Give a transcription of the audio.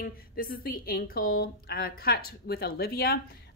This is the ankle cut with Olivia.